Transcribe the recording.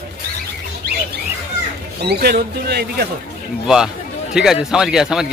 মুখে রোদ্দুর, এদিকে আসো। বাহ, ঠিক আছে, সমাজ গিয়া, সমাজ।